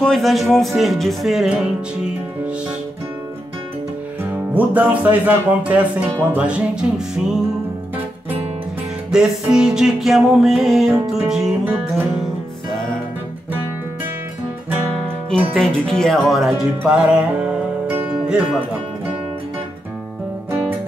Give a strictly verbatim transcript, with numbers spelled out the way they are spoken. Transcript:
Coisas vão ser diferentes. Mudanças acontecem quando a gente, enfim, decide que é momento de mudança. Entende que é hora de parar. Ê, vagabundo.